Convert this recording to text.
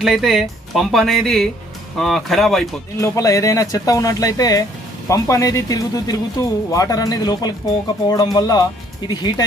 అట్లయితే పంప్ అనేది ఖరాబ్ అయిపోతుంది. దీని లోపల ఏదైనా చెత్త ఉన్నట్లయితే పంప్ అనేది తిరుగుతూ తిరుగుతూ వాటర్ అనేది లోపలికి పోకపోవడం వల్ల ఇది హీట్.